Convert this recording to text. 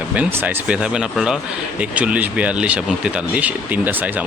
থাকবেন। সাইজ পেয়ে থাকবেন আপনারা 41, 42 এবং 43, তিনটা সাইজ।